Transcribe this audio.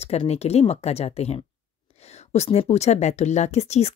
करने के लिए मक्का जाते हैं। उसने पूछा, बैतुल्लाह किस चीज़?